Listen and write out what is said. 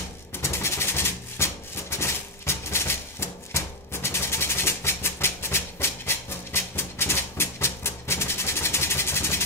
(no speech)